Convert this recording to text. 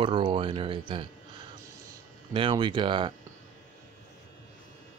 Corduroy and everything. Now we got.